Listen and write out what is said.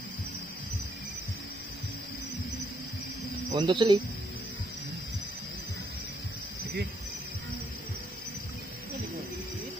Undot sili. Sige.